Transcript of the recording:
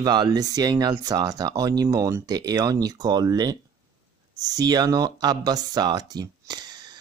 Valle sia innalzata, ogni monte e ogni colle siano abbassati.